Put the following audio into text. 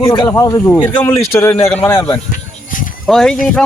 গেলে ভালো যাইবো। এরকম স্টোরি এখন বানাই আনবেন। ও, এই যে।